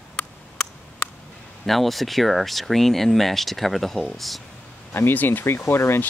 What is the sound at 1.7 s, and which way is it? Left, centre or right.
Speech, centre.